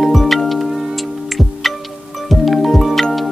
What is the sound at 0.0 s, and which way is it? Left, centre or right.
Music, centre.